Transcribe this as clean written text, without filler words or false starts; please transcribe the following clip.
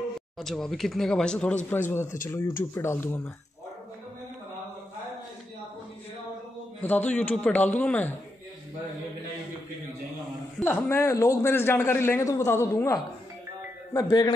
अच्छा भाभी कितने का भाई साहब, थोड़ा सा प्राइस बताते चलो, यूट्यूब पे डाल दूंगा मैं, बता दो यूट्यूब पे डाल दूंगा मैं। मैं लोग मेरे से जानकारी लेंगे तो बता तो दूंगा मैं। बेचने।